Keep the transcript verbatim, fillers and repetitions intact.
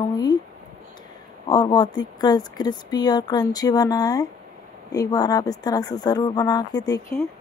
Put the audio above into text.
और बहुत ही क्रिस्पी और क्रंची बना है। एक बार आप इस तरह से ज़रूर बना के देखें।